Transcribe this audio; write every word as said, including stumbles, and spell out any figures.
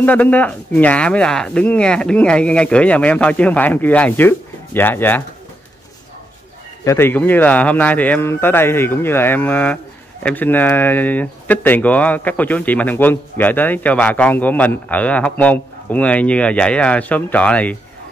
Đó, đứng đó nhà mới là đứng đứng ngay ngay cửa nhà em thôi chứ không phải em kêu ra đằng trước. Dạ dạ. Dạ thì cũng như là hôm nay thì em tới đây thì cũng như là em em xin uh, trích tiền của các cô chú anh chị Mạnh Thường Quân gửi tới cho bà con của mình ở Hóc Môn, cũng như là giải uh, xóm trọ này.